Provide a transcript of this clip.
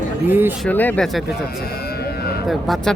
20 হলে বেচাইতে চাচ্ছে। তো বাচ্চা।